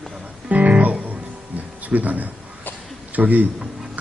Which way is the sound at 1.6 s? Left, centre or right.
Right.